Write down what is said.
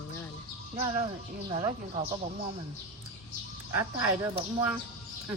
ย่าเราอิ่มแล้วเรากินข้าวก็บอกม่วงมัน อัดถ่ายด้วยบอกม่วง